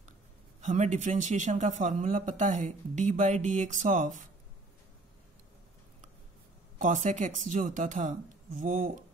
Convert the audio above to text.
हमें डिफ्रेंशिएशन का फॉर्मूला पता है, d by dx of cosec x जो होता था वो।